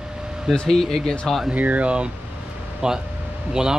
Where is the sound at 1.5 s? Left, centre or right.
Right.